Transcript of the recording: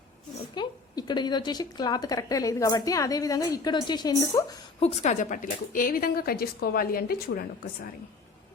Okay, ఇక్కడ ఇది వచ్చేసి క్లాత్ కరెక్ట్గా లేదు కాబట్టి అదేవిధంగా ఇక్కడ వచ్చేసి ఎందుకు హుక్స్ కాజా పట్టీలకు ఏ విధంగా కట్ చేసుకోవాలి అంటే చూడండి ఒక్కసారి.